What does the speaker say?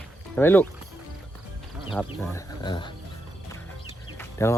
ใช่ไหมลูก ครับ เดี๋ยว